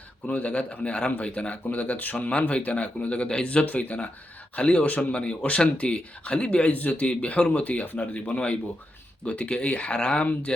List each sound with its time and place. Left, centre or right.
0.3 s speech: left